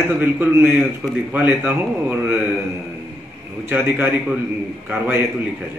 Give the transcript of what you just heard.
तो बिल्कुल मैं उसको दिखवा लेता हूँ और उच्च अधिकारी को कार्रवाई हेतु लिखा जाए।